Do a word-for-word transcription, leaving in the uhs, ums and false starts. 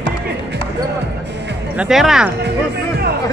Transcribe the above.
Latera.